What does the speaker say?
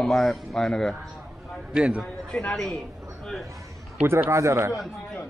买那个链子。去哪里？पूछ रहा कहाँ जा रहा है?